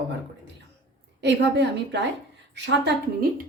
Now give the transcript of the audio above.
Cover করে দিলাম। এইভাবে আমি প্রায় 7-8 মিনিট।